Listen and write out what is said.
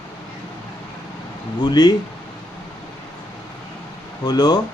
গুলি হলো।